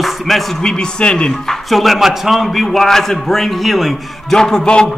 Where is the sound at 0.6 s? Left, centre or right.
Centre.